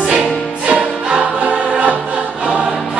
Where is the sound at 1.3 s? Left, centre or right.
Right.